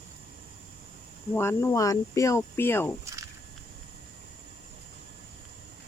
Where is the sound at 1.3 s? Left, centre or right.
Centre.